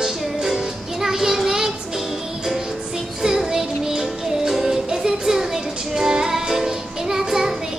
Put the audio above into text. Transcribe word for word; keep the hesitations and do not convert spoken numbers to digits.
You're not here next to me. It's too late to make it. Is it too late to try? And I tell me.